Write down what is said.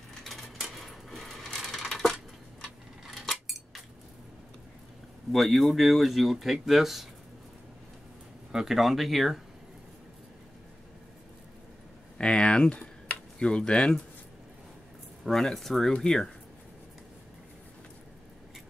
What you will do is you will take this, hook it onto here, and you'll then run it through here.